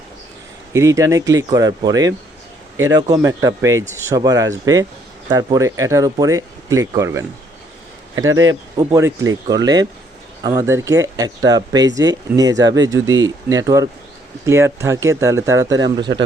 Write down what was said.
রিটার্নে click করার পরে এরকম একটা পেজ সবার আসবে। তারপরে এটার উপরে ক্লিক করবেন। এটার উপরে ক্লিক করলে আমাদেরকে একটা পেজে নিয়ে যাবে। যদি নেটওয়ার্ক ক্লিয়ার থাকে তাহলে তাড়াতাড়ি আমরা সেটা।